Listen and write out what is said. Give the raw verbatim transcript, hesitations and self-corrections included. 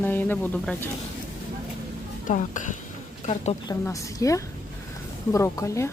Неї не буду брати. Так, картопля в нас є, брокколі.